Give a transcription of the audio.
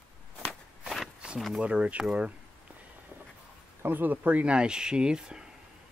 Some literature. Comes with a pretty nice sheath.